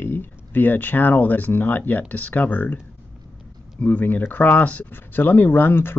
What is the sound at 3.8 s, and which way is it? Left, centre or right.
Speech, left.